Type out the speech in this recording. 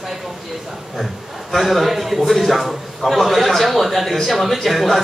开工介绍。哎，大家的，我跟你讲，搞不好大家讲我的，等一下我没讲我。